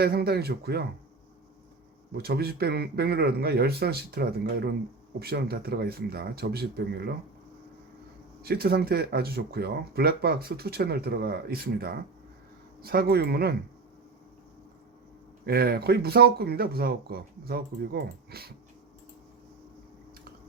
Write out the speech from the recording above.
상당히 좋고요. 뭐 접이식 백미러라든가 열선 시트라든가 이런 옵션은 다 들어가 있습니다. 접이식 백미러, 시트 상태 아주 좋고요. 블랙박스 2채널 들어가 있습니다. 사고 유무는 예, 거의 무사고급입니다. 무사고급. 무사고급이고.